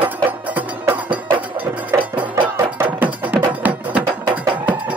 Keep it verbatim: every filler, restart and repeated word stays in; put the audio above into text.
(no speech)